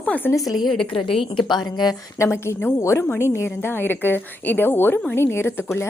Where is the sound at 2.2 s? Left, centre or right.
Left.